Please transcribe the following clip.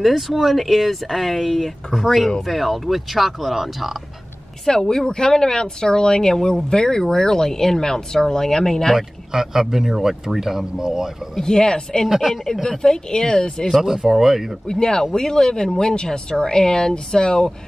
This one is a cream filled with chocolate on top. So we were coming to Mount Sterling, and we were very rarely in Mount Sterling. I mean, I've been here like 3 times in my life, I think. Yes, and the thing is it's not that far away either. No, we live in Winchester, and so